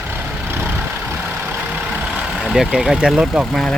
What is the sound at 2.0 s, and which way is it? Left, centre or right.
Vehicle, centre.